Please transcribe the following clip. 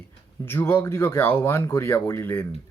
যুবকদিগকে আহ্বান করিয়া বলিলেন।